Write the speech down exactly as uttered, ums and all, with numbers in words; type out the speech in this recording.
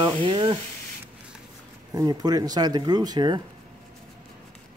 Out here, and you put it inside the grooves here.